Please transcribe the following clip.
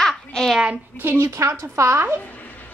And can you count to 5?